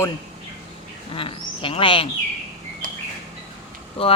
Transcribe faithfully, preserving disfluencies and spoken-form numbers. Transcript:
น อ่าแข็งแรง ตัว